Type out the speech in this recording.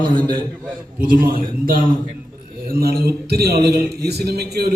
അതിന്റെ പുതുമ എന്താണ് എന്നാണ് ഒത്തിരി ആളുകൾ ഈ സിനിമയ്ക്ക്.